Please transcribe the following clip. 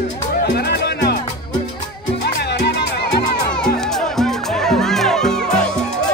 Agarralo, Ana. Agarralo, agarralo.